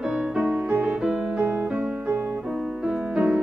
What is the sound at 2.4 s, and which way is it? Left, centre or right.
Music, centre.